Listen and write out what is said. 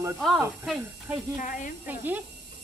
Aw hei hei hi hei hi.